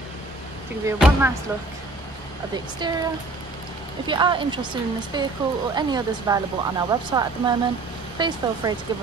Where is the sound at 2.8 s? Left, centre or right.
Centre.